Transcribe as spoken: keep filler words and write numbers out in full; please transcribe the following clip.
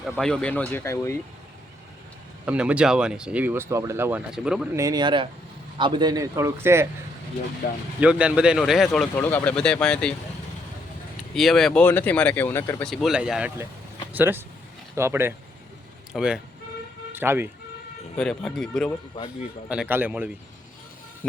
ભાઈઓ બહેનો જે કાંઈ હોય ઈ તમને મજા આવવાની છે એવી વસ્તુ આપણે લાવવાના છે, બરોબર ને? એની હારે આ બધાને થોડુંક છે યોગદાન. યોગદાન બધાયનું રહે થોડુંક થોડુંક આપણે બધા પાસેથી. એ હવે બહુ નથી મારે કહેવું, નકર પછી બોલાઈ જાય એટલે. સરસ, તો આપણે હવે આવી ઘરે ભાગવી, બરોબર? ભાગવી. અને કાલે મળવી.